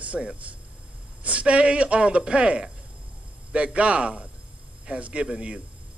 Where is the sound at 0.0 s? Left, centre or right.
Right.